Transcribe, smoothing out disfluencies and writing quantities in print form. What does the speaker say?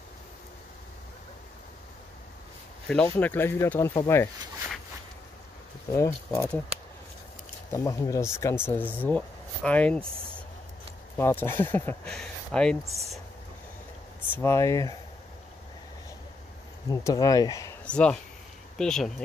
Wir laufen da gleich wieder dran vorbei. So, warte. Dann machen wir das Ganze so. Eins. Warte. 1, 2, 3. So, bitteschön.